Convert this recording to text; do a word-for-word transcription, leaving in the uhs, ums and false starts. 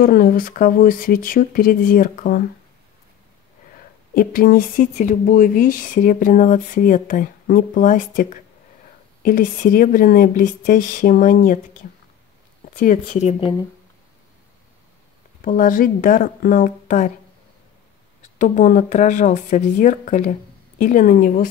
Черную восковую свечу перед зеркалом. И принесите любую вещь серебряного цвета, не пластик или серебряные блестящие монетки. Цвет серебряный. Положить дар на алтарь, чтобы он отражался в зеркале или на него.